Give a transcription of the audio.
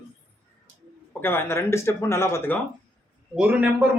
ஓகேவா? இந்த ரெண்டு ஸ்டெப்பும் நல்லா பார்த்துக்கோ. ஒரு நம்பர்.